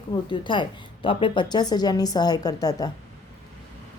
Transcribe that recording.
મૃત્યુ થાય તો આપણે 50,000ની સહાય કરતા હતા.